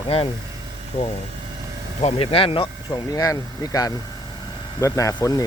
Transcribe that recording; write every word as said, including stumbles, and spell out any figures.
งานช่วง พร้อมเหตุงานเนาะช่วงมีงานมีการ เบิดหน้าฝนนี่